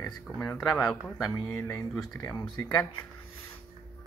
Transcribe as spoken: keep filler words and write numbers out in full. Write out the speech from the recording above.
Así como en el trabajo, también en la industria musical.